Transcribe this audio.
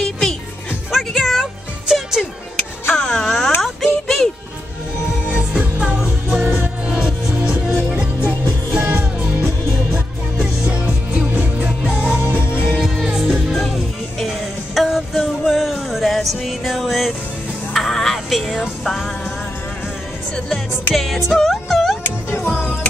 Beep, beep. Work it, girl. 2, 2. Ah, beep, beep. The end of the world as we know it. I feel fine. So let's dance. Ooh, ooh.